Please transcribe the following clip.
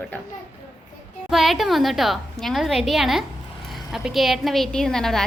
കേട്ടോ. അപ്പോൾ ഏട്ടൻ വന്നു കേട്ടോ, ഞങ്ങൾ റെഡിയാണ്. അപ്പോൾ ഏട്ടനെ വെയിറ്റ് ചെയ്ത് നിന്നാണ്. അവിടെ.